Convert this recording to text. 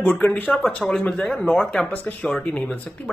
Good condition, आपको अच्छा college मिल जाएगा। नॉर्थ कैंपस का श्योरिटी नहीं मिल सकती।